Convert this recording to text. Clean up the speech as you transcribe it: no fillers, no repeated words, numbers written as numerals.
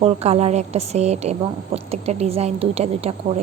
Colour একটা set এবং প্রত্যেকটা ডিজাইন দুইটা দুইটা করে।